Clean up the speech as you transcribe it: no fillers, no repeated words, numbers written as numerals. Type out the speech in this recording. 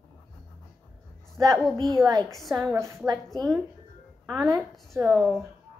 So that will be like sun reflecting on it. So.